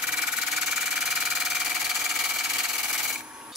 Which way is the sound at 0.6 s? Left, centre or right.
Centre.